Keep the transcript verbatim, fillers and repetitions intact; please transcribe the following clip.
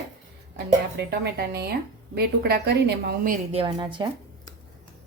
અને આપણે ટમેટાને અહીંયા બે ટુકડા કરીને એમાં ઉમેરી દેવાના છે.